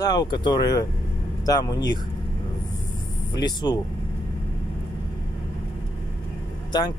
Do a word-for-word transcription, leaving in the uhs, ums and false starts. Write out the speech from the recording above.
Которые там у них в лесу танки.